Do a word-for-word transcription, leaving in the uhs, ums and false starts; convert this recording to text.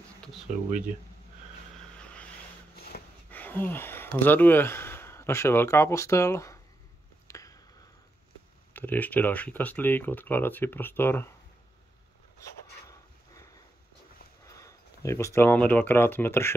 To se uvidí. Vzadu je naše velká postel. Tady ještě další kastlík, odkládací prostor. Tady postel máme dvakrát metr.